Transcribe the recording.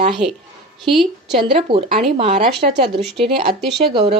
आहे. ही चंद्रपूर आणि महाराष्ट्राच्या दृष्टीने अतिशय गौरव.